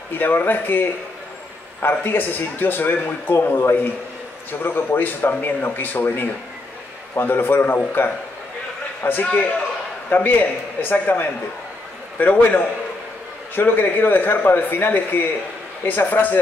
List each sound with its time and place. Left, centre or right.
0.2 s a man's voice: left